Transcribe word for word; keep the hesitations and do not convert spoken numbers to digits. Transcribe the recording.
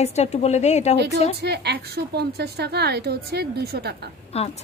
প্রাইসটা একটু বলে দেই। এটা হচ্ছে এটা হচ্ছে একশো পঞ্চাশ টাকা আর এটা হচ্ছে দুইশো টাকা। আচ্ছা।